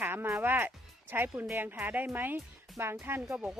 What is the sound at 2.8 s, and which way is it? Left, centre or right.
Speech, right.